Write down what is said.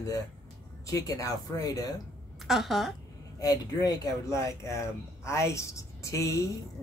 The chicken Alfredo. Uh-huh. And to drink, I would like iced tea.